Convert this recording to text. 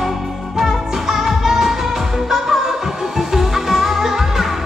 立ち上がれ、魔法かけて。